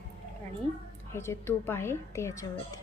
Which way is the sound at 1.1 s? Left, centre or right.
Centre.